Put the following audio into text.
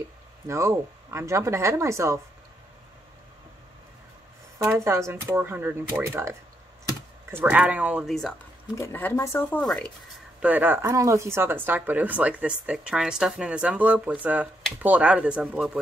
No, I'm jumping ahead of myself. 5,445. Because we're adding all of these up. I'm getting ahead of myself already. But I don't know if you saw that stack, but it was like this thick. Trying to stuff it in this envelope was, pull it out of this envelope.